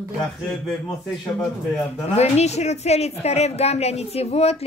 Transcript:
ואחרי במוצאי שבת בהבדלה. ומי שרוצה להצטרף גם לנתיבות.